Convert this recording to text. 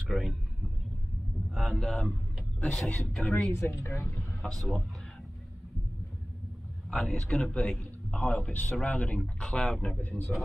Green, and this is going to be Friesen Green. That's the one. And it's going to be high up. It's surrounded in cloud and everything, so.